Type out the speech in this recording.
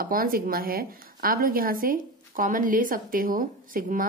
Upon sigma है। आप लोग यहाँ से कॉमन ले सकते हो सिग्मा।